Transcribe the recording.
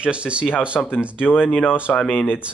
Just to see how something's doing, you know. So I mean, it's